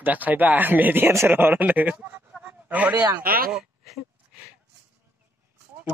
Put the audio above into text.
Da khaiba media sir horo no. Rohori ang.